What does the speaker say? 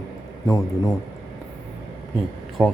โน่นอยู่โน่น นี่คลอง